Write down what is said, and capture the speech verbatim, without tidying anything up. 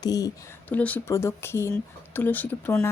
তুলসী প্রদক্ষিণ, তুলসীকে প্রণাম।